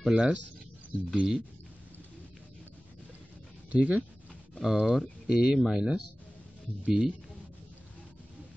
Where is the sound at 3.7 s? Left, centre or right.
Right.